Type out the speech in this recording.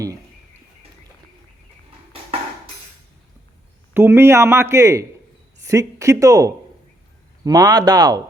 তুমি আমাকে শিক্ষিত মা দাও।